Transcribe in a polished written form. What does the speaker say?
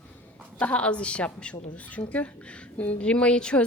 Daha az iş yapmış oluruz. Çünkü Rima'yı çöz.